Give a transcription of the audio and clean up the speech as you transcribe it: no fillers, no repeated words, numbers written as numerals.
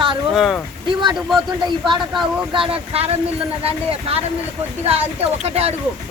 డిమార్ట్ పోతుంటే ఈ బాడకావు గాడ కారం మిల్లు ఉన్నదండి. కారం మిల్లు కొద్దిగా అంటే ఒకటే అడుగు.